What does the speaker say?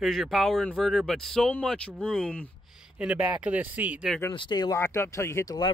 Here's your power inverter, but so much room in the back of this seat. They're going to stay locked up till you hit the lever.